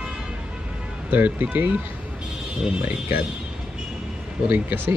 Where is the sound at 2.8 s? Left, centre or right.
Right.